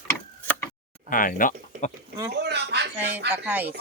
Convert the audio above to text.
หายเนาะ ใส่ตะไคร้